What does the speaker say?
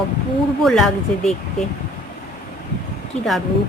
অপূর্ব লাগছে দেখতে, কি দারুণ।